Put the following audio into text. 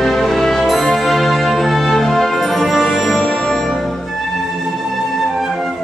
(no speech)